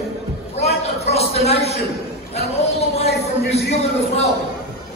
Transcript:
Right across the nation and all the way from New Zealand as well.